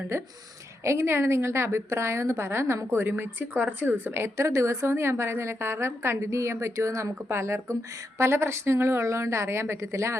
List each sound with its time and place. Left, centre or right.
0.9 s a woman's voice: right